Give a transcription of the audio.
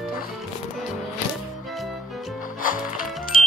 Terus ini.